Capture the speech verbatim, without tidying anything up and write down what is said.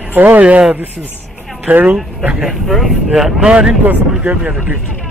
Oh yeah, this is Peru. Peru? Yeah. No, I didn't go. Somebody gave me as a gift.